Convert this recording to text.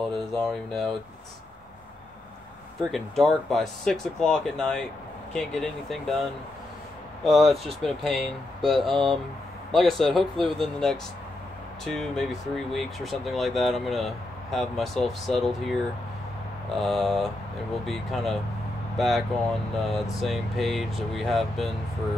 It is. I don't even know. It's freaking dark by 6 o'clock at night. Can't get anything done. It's just been a pain. But like I said, hopefully within the next 2, maybe 3 weeks or something like that, I'm gonna have myself settled here, and we'll be kind of back on the same page that we have been for.